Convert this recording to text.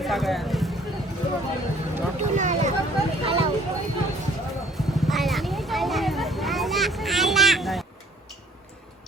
सगळ्या. कुठून आला? आला आला आला आला.